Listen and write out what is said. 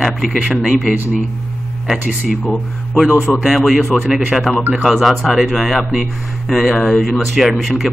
Application नहीं भेजनी HEC को। कोई दोस्त होते हैं वो ये सोच रहे हैं कि शायद हम अपने कागजात सारे जो हैं अपनी यूनिवर्सिटी एडमिशन के।